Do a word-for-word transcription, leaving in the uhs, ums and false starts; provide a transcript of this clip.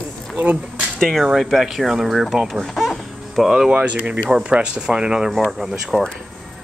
Little dinger right back here on the rear bumper. But otherwise, you're gonna be hard pressed to find another mark on this car.